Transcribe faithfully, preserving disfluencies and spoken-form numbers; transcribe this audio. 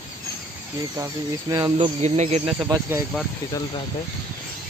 ये काफ़ी इसमें हम लोग गिरने गिरने से बच गए, एक बार फिसल रहे थे।